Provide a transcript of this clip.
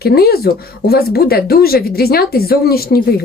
Низу у вас буде дуже відрізнятись зовнішній вигляд.